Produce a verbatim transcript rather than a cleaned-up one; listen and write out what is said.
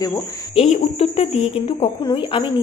দেবো। এই উত্তরটা দিয়ে কিন্তু কখনোই আমি।